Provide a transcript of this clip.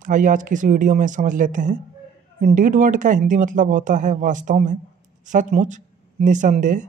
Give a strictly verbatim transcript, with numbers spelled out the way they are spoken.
आइए आज की इस वीडियो में समझ लेते हैं। इंडीड वर्ड का हिंदी मतलब होता है वास्तव में, सचमुच, निसंदेह।